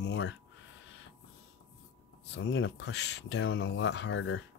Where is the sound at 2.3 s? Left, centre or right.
Left.